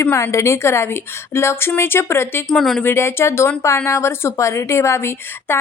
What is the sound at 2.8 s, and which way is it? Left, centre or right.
A woman's voice, left.